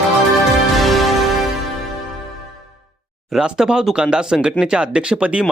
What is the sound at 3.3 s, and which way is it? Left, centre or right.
Speech, centre.